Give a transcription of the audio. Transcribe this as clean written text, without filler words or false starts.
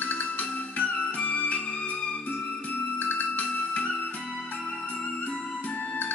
(no speech)